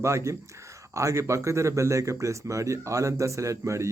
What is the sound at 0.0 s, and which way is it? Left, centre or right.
Speech, right.